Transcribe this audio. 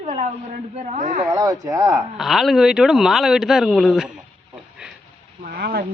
அவங்க ரெண்டு பேரும். வலை வச்சா? ஆளுங்க வெயிட்டோட மாலை வெயிட்டு தான் இருக்கும் பொழுது. மாலை.